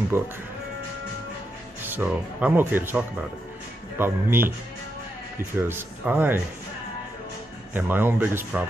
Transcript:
Book. So I'm okay to talk about it, about me, because I am my own biggest problem.